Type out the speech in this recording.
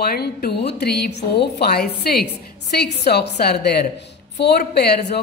1, 2, 3, 4, 5, 6. 6 socks are there. 4 pairs of.